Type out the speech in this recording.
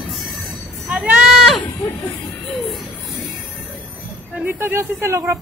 ¡Adiós! Bendito Dios, sí se logró.